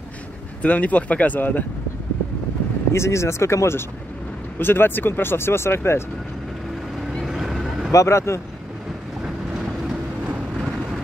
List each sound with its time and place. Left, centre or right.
0.6 s speech: centre
2.9 s speech: left
7.1 s vehicle: centre
7.9 s speech: left